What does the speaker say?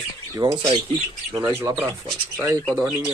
E vamos sair aqui pra nós ir lá pra fora. Sai aí, codorninha.